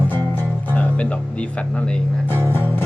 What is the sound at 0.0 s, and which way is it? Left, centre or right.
Music, left.